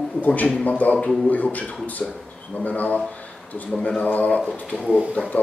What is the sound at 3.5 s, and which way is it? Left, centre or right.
Mantra, left.